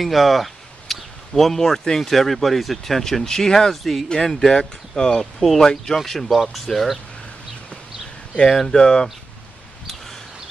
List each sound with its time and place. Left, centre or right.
0.0 s speech: centre
3.7 s speech: centre
4.1 s speech: centre
5.2 s speech: centre
5.6 s speech: centre
8.5 s speech: centre
8.7 s speech: centre